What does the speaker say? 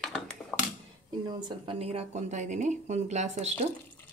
ಇನ್ನೂ ಒಂದು ಸ್ವಲ್ಪ ನೀರು ಹಾಕ್ಕೊತಾ ಇದ್ದೀನಿ, ಒಂದು ಗ್ಲಾಸಷ್ಟು.